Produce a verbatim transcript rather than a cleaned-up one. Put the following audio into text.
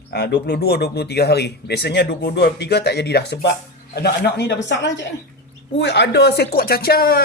Ha, dua puluh dua dua puluh tiga hari. Biasanya dua puluh dua dua puluh tiga tak jadi dah sebab anak-anak ni dah besar lah cik ni. Ui, ada sekok cacat.